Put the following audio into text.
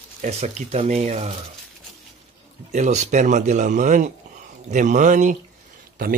Essa aqui também é a Delosperma Demani, também.